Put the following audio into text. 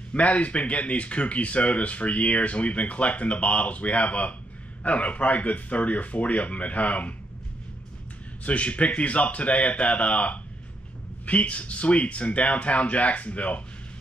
Maddie's been getting these Kooky sodas for years, and we've been collecting the bottles. We have I don't know, probably a good 30 or 40 of them at home. So she picked these up today at that Pete's Sweets in downtown Jacksonville.